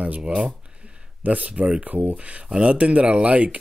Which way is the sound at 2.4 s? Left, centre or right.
Right.